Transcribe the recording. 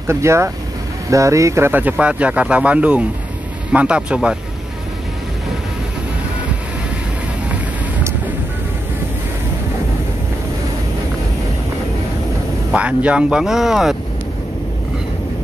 Kerja dari kereta cepat Jakarta-Bandung. Mantap sobat. Panjang banget.